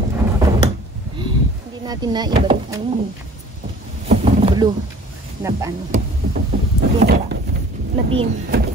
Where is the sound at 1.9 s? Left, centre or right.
Centre.